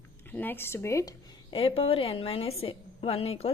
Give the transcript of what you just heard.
Next bit, a power n minus 1 equals.